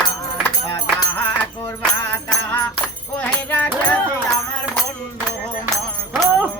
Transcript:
তাহা করবা তাহা কহিরা গেছে আমার বন্ধু মন।